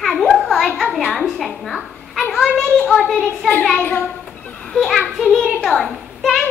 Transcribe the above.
Have you heard of Ram Sharma, an ordinary auto rickshaw driver? He actually returned 10